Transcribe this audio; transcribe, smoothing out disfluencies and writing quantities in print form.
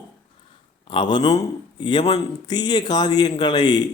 அவனும் எவன் தீய காரியங்களை